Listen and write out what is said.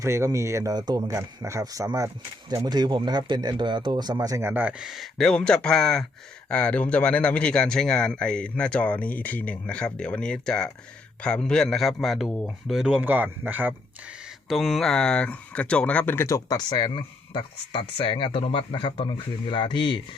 Play ก็มี Android Auto เหมือนกันนะครับ สามารถอย่างมือถือผมนะครับเป็น Android Auto สามารถใช้งานได้ เดี๋ยวผมจะมาแนะนำวิธีการใช้งานไอ้หน้าจอนี้อีกทีหนึ่งนะครับ เดี๋ยววันนี้จะ พาเพื่อนๆนะครับ มาดูโดยรวมก่อนนะครับ ตรง กระจกนะครับเป็นกระจกตัดแสงอัตโนมัตินะครับ ตอนกลางคืนเวลาที่